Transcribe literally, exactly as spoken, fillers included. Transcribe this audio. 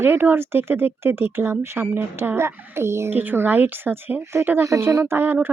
Red horse দেখতে দেখতে দেখলাম সামনে একটা কিছু রাইডস আছে, তো এটা দেখার জন্য তায়ান।